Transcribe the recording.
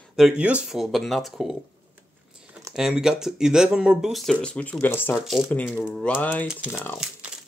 They're useful, but not cool. And we got 11 more boosters, which we're gonna start opening right now.